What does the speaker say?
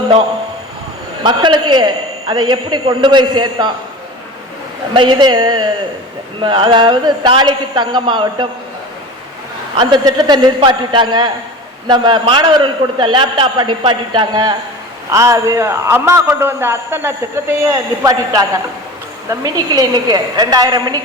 வந்தோம், மக்களுக்கு அதை எப்படி கொண்டு போய் சேர்த்தோம். இது அதாவது தாலிக்கு தங்கமாகட்டும், அந்த திட்டத்தை நிற்பாட்டிட்டாங்க. நம்ம மாணவர்கள் கொடுத்த லேப்டாப்பை நிப்பாட்டிட்டாங்க. அம்மா கொண்டு வந்த அத்தனை திட்டத்தையும் நிப்பாட்டிட்டாங்க. இந்த மினி கிளினிக்கு 2000 மினி.